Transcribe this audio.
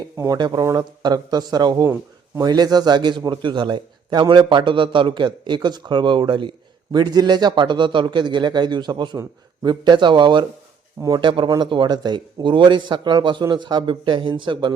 मोठ्या प्रमाणात रक्तस्राव होऊन महिलेचा जागीच मृत्यू झालाय. त्यामुळे पाटोदा तालुक्यात एकच खळबळ उडाली. बीड जिल्ह्याच्या पाटोदा तालुक्यात गेल्या काही दिवसापासून बिबट्याचा वावर मोठ्या प्रमाणात वाढत आहे. गुरुवारी सकाळपासूनच हा बिबट्या हिंसक बनला.